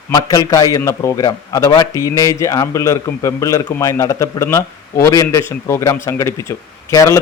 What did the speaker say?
മക്കൾക്കായി എന്ന പ്രോഗ്രാം അഥവാ ടീനേജ് ആൺപിള്ളേർക്കും പെൺപിള്ളേർക്കുമായി നടത്തപ്പെടുന്ന ഓറിയന്റേഷൻ പ്രോഗ്രാം സംഘടിപ്പിച്ചു. കേരള.